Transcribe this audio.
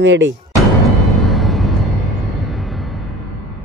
मेड़ी।